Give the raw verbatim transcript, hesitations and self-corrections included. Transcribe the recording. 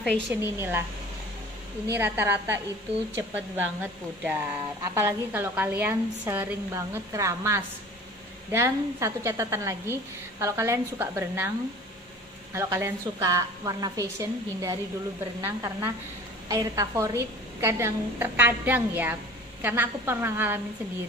Fashion inilah. Ini rata-rata itu cepet banget pudar. Apalagi kalau kalian sering banget keramas. Dan satu catatan lagi, kalau kalian suka berenang, kalau kalian suka warna fashion, hindari dulu berenang karena air kaporit kadang terkadang ya, karena aku pernah ngalamin sendiri.